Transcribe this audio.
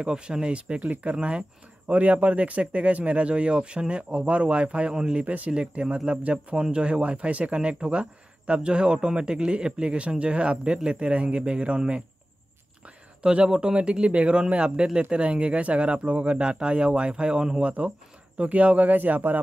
एक ऑप्शन है, इस पर क्लिक करना है। और यहाँ पर देख सकते हैं गाइस मेरा जो ये ऑप्शन है over wifi only पे सिलेक्ट है, मतलब जब फ़ोन जो है वाईफाई से कनेक्ट होगा तब जो है ऑटोमेटिकली एप्लीकेशन जो है अपडेट लेते रहेंगे बैकग्राउंड में। तो जब ऑटोमेटिकली बैकग्राउंड में अपडेट लेते रहेंगे गाइस, अगर आप लोगों का डाटा या वाईफाई ऑन हुआ तो क्या होगा गाइस, यहाँ पर आप।